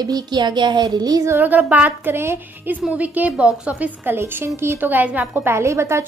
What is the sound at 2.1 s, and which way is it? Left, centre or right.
Speech, right.